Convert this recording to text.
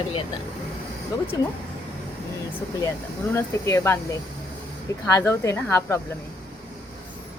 लागली आता. बघू चिमू. सुकली आता, म्हणूनच ते बांधले. ते खाजवते ना, हा प्रॉब्लेम आहे.